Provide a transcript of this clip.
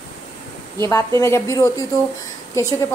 ये बात पे मैं जब भी रोती हूँ तो केशव के।